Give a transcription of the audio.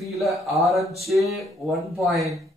3ல orange 1.